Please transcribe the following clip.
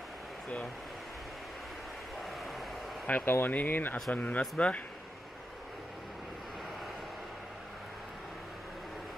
So هاي القوانين عشان المسبح.